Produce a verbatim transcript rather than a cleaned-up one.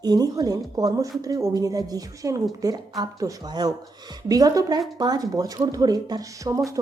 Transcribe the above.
ইনি হলেন কর্মসূত্রে অভিনেতা যিশু সেনগুপ্তের আপ্তসহায়ক। বিগত প্রায় পাঁচ বছর ধরে তার সমস্ত।